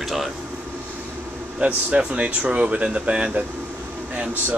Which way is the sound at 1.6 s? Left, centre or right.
Right.